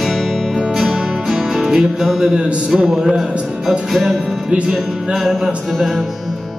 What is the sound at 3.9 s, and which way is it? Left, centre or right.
Music, centre.